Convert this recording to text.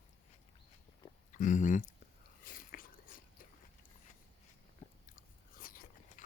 Угу.